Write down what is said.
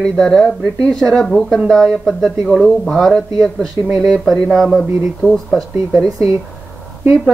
ಕೇಳಿದಾರೆ, ಬ್ರಿಟಿಷರ ಭೂಕಂದಾಯ ಪದ್ಧತಿಗಳು ಭಾರತೀಯ ಕೃಷಿ ಮೇಲೆ ಪರಿಣಾಮ ಬೀರಿತು, ಸ್ಪಷ್ಟೀಕರಿಸಿ. ಈ.